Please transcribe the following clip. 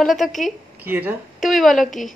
বলো তো কি? কি এটা? তুমি বলো কি?